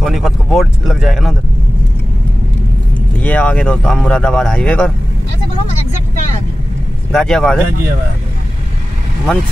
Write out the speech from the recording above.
सोनीपत को बोर्ड लग जाएगा ना उधर। तो ये आ गए दोस्तों हम मुरादाबाद हाईवे पर। ऐसे बोलो एग्जैक्ट क्या है अभी? गाजियाबाद। गाजियाबाद।